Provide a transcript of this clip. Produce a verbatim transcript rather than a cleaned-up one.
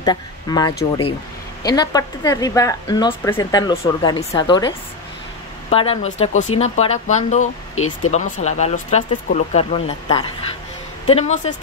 Mayoreo. En la parte de arriba nos presentan los organizadores para nuestra cocina, para cuando este, vamos a lavar los trastes, colocarlo en la tarja. Tenemos este.